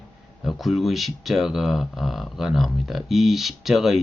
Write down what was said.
굵은 십자가가 나옵니다. 이 십자가.